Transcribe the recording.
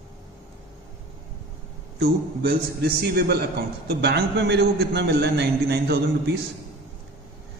To bills receivable account. तो bank में मेरे को कितना मिल रहा है, 99,000 रुपीज।